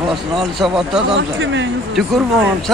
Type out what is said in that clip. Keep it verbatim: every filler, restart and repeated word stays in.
Saxlasın, ali savadlı adamsan. Köməyiniz olsun. Qurban olum.